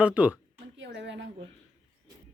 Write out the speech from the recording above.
तू. म्हण की एवढ्या वेळानं आंघोळ.